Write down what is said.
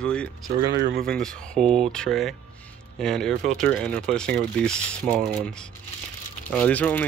So we're going to be removing this whole tray and air filter and replacing it with these smaller ones. These are only